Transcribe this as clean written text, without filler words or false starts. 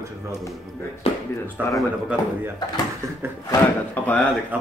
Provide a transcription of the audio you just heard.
Ξεχνάω το ηθοποιό. Στα comment από κάτω, παιδιά. Παρακάτω. Απαράδεκτα.